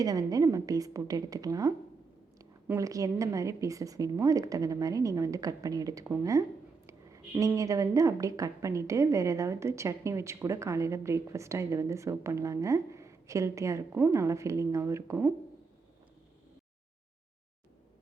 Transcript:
இதை வந்து நம்ம பீஸ் போட்டு எடுத்துக்கலாம். உங்களுக்கு எந்த மாதிரி பீசஸ் வேணுமோ அதுக்கு தகுந்த மாதிரி நீங்கள் வந்து கட் பண்ணி எடுத்துக்கோங்க. நீங்கள் இதை வந்து அப்படியே கட் பண்ணிவிட்டு வேறு ஏதாவது சட்னி வச்சு கூட காலையில் பிரேக்ஃபாஸ்ட்டாக இதை வந்து சர்வ் பண்ணலாங்க. ஹெல்த்தியாக இருக்கும், நல்லா ஃபில்லிங்காகவும் இருக்கும்.